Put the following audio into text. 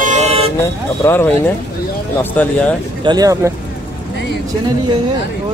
अबरार भाई ने नाश्ता लिया है। क्या लिया आपने? चने लिए हैं।